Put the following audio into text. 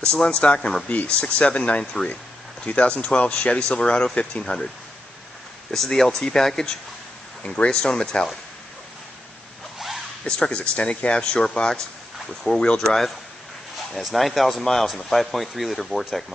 This is lens stock number B6793, a 2012 Chevy Silverado 1500. This is the LT package in Graystone Metallic. This truck is extended cab, short box, with four-wheel drive, and has 9,000 miles on the 5.3 liter Vortec.